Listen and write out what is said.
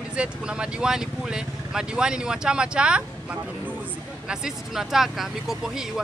Zetu kuna madiwani kule, madiwani ni wa Chama cha Mapinduzi, na sisi tunataka mikopo hii.